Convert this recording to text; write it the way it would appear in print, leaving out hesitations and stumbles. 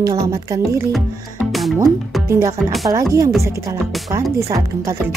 Menyelamatkan diri. Namun, tindakan apa lagi yang bisa kita lakukan di saat gempa terjadi?